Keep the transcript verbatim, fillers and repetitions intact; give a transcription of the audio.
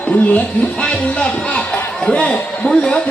บุญเหลือถือท้ายบุญรอดภาพ นี่บุญเหลือ